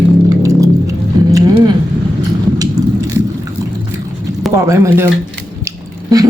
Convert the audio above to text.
กรอบไว้เหมือนเดิม